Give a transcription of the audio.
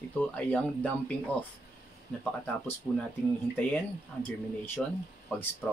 Ito ay ang damping off. Napakatapos po nating hintayin ang germination, pag-sprout.